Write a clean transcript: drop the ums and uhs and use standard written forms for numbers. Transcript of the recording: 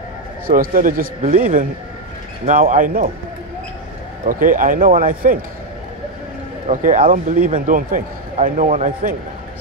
So instead of just believing, now I know. Okay, I know and I think. Okay, I don't believe and don't think. I know and I think.